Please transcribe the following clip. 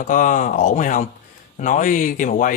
Có ổn hay không. Nói khi mà quay.